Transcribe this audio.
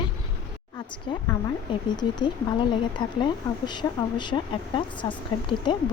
আজকে আমার এই ভিডিওটি ভালো লেগে থাকলে অবশ্য অবশ্য একটা সাবস্ক্রাইব দিতে।